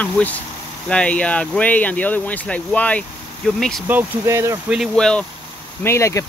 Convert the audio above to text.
Who is like gray and the other one is like white. You mix both together really well, make like a